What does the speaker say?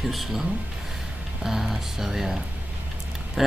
Too slow. So yeah. But